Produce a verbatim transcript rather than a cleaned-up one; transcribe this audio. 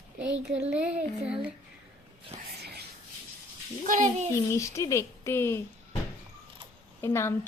এই গেলে এখানে। কি মিষ্টি দেখতে। এর নাম।